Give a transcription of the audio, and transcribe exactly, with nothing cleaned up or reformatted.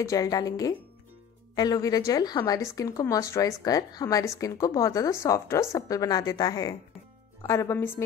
Jail डालेंगे। Aloe vera gel हमारी skin को मॉइस्चराइज कर हमारी स्किन को बहुत ज़्यादा सॉफ्ट और सप्पल बना देता है। और अब हम इसमें।